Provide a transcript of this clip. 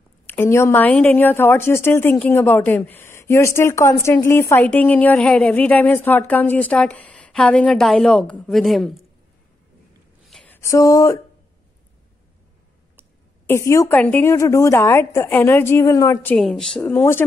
In your mind, in your thoughts, you're still thinking about him. You're still constantly fighting in your head. Every time his thought comes, you start having a dialogue with him. So if you continue to do that, the energy will not change. Most